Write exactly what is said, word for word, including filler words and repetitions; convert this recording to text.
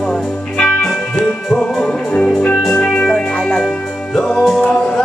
Before. Lord, I love you. Lord.